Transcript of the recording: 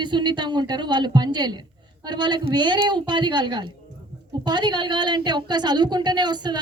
సున్నితంగా ఉంటారు, వాళ్ళు పని చేయలేరు. మరి వాళ్ళకి వేరే ఉపాధి కలగాలి. ఉపాధి కలగాలంటే ఒక్క చదువుకుంటేనే వస్తుందా?